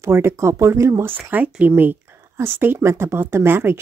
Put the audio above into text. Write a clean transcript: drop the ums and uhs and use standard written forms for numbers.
For the couple will most likely make a statement about the marriage.